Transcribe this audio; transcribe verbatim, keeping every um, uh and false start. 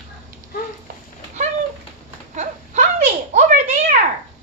Hung, huh? Hungry, over there!